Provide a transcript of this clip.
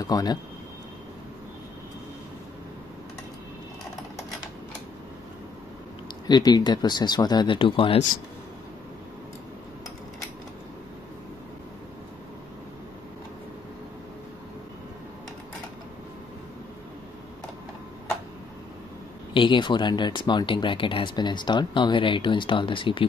Corner. Repeat the process for the other two corners. AK400's mounting bracket has been installed. Now we are ready to install the CPU.